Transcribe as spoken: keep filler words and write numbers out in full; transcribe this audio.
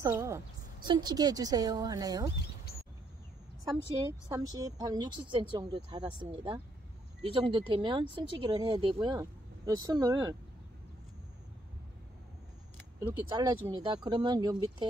그래서 순치기 해주세요 하네요. 삼십, 삼십, 한 육십 센티미터 정도 자랐습니다. 이 정도 되면 순치기를 해야 되고요. 이 순을 이렇게 잘라줍니다. 그러면 요 밑에